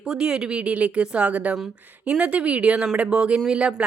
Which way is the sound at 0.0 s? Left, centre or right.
Centre.